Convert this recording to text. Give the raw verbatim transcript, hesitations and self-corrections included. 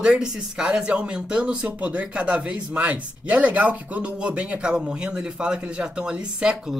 Desses caras e aumentando o seu poder cada vez mais. E é legal que quando o Oben acaba morrendo, ele fala que eles já estão ali séculos.